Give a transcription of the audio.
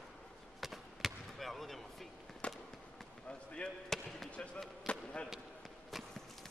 Wait, I'm looking at my feet. Stay up, keep your chest up, your head up.